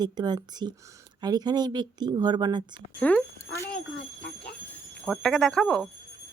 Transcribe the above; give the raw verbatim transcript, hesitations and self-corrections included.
দেখতে পাচ্ছি। আর এখানে এই ব্যক্তি ঘর বানাচ্ছে। হুম, অনেক ঘরটাকে ঘরটাকে দেখাবো।